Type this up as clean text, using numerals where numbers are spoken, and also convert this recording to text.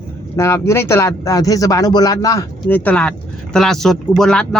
นะครับ อยู่ในตลาดเทศบาลอุบลรัตน์เนาะ อยู่ในตลาดสดอุบลรัตน์เนาะ